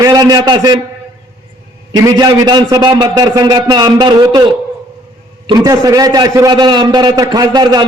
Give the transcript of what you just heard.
सगळ्याला ज्ञात असेल की मी ज्या विधानसभा मतदारसंघातनं आमदार होतो, तुमच्या सगळ्याच्या आशीर्वादानं आमदाराचा खासदार झालो.